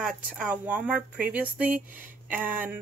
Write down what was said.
At Walmart previously, and